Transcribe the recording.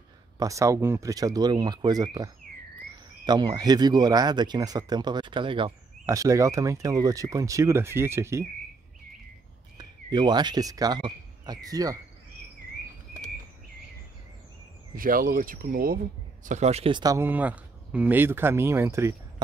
Passar algum preteador, alguma coisa pra dar uma revigorada aqui nessa tampa, vai ficar legal. Acho legal também que tem o logotipo antigo da Fiat aqui. Eu acho que esse carro aqui, ó, já é o logotipo novo, só que eu acho que eles estavam no meio do caminho entre